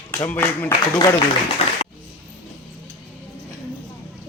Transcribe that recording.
थांब एक minute, photo काढू तुझा.